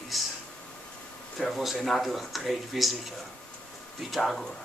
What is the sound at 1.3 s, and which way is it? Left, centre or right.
Speech, centre.